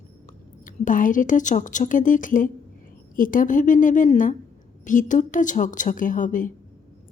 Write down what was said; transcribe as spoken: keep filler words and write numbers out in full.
বাইরেটা চকচকে দেখলে এটা ভেবে নেবেন না ভিতরটা ঝকঝকে হবে।